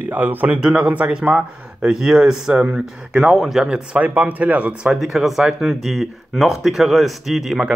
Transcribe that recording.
Also von den dünneren, sag ich mal. Hier ist, genau, und wir haben hier zwei Bamteller, also zwei dickere Seiten. Die noch dickere ist die, die immer ganz